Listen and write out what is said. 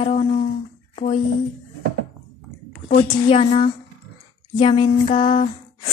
Potiana Yamenga.